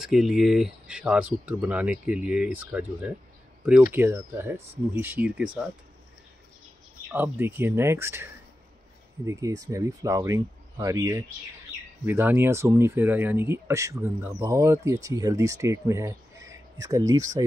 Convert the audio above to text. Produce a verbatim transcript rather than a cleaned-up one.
इसके लिए क्षार सूत्र बनाने के लिए इसका जो है प्रयोग किया जाता है स्नूही शीर के साथ। अब देखिए नेक्स्ट, देखिए इसमें अभी फ्लावरिंग आ रही है। विधानिया सोमनीफेरा यानी कि अश्वगंधा बहुत ही अच्छी हेल्दी स्टेट में है। इसका लीफ साइज।